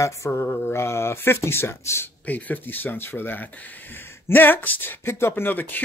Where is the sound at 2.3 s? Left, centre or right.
Left.